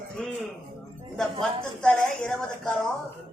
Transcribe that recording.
இந்த 10 தலை 20 கரம்.